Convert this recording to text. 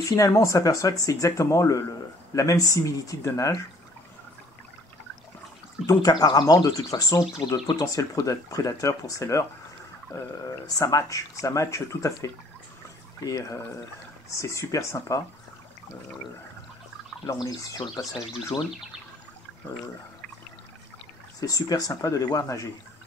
Finalement, on s'aperçoit que c'est exactement la même similitude de nage. Donc apparemment, de toute façon, pour de potentiels prédateurs, pour ces leurres, ça match tout à fait. Et c'est super sympa. Là, on est sur le passage du jaune. C'est super sympa de les voir nager.